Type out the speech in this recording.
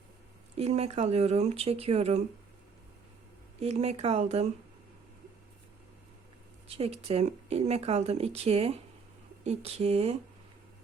İlmek alıyorum, çekiyorum. İlmek aldım. Çektim. İlmek aldım. 2 2.